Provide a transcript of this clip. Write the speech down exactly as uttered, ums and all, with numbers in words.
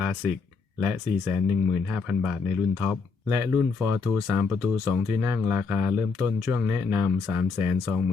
ลาสสิก และ สี่แสนหนึ่งหมื่นห้าพัน บาทในรุ่นท็อป และรุ่น โฟร์ ทู สาม ประตู สอง ที่นั่งราคาเริ่มต้นช่วงแนะนำ สามแสนสองหมื่น